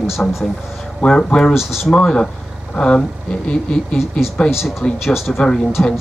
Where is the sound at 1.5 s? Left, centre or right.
Centre.